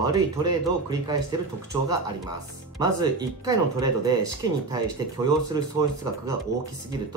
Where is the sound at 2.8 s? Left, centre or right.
Centre.